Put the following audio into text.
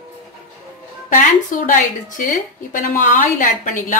Pan சூடாயிடுச்சு. இப்போ நம்ம ஆயில் ஆட் பண்ணிக்கலாம்.